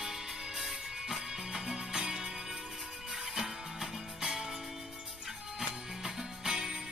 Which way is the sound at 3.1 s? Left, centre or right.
Centre.